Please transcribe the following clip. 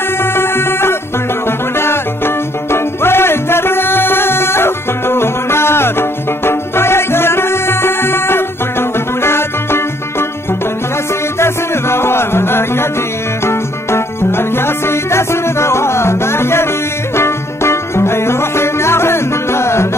كله مناد ويترى كله مناد ويترى كله مناد. الكاسي تسرب وما يدي، الكاسي تسرب وما يدي، أي روحي.